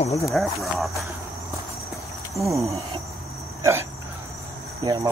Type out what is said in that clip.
Look at that rock. Yeah, my